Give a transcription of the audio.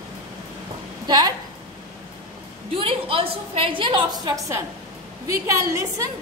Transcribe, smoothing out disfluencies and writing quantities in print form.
That during oesophageal obstruction, we can listen